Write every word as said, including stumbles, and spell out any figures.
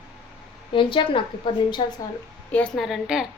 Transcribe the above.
ఎంచేపు నాకు పది నిమిషాలు చాలు. వేసినారంటే.